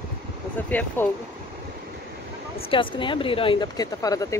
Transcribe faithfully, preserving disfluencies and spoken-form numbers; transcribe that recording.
A Sofia é fogo. Os quiosques nem abriram ainda, porque tá fora da temporada.